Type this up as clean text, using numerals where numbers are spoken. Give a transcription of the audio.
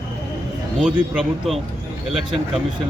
మోదీ ప్రభుత్వం election commission.